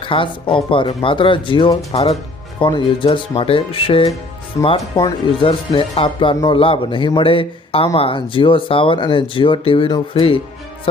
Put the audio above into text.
ખાસ ઓફર માત્ર Jio Bharat phone users માટે છે. સ્માર્ટફોન યુઝર્સને આ પ્લાનનો લાભ નહીં મળે. આમાં જીઓ સાવન અને જીઓ ટીવીનું ફ્રી.